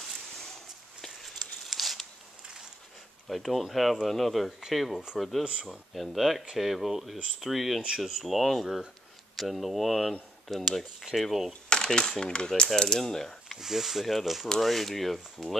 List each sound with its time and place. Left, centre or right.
1.0 s a sound: centre
3.3 s speech: centre
5.4 s speech: right
5.9 s speech: centre
11.0 s speech: centre
11.7 s speech: centre
12.7 s mechanisms: centre
13.6 s speech: centre